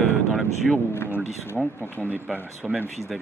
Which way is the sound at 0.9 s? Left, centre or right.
Left.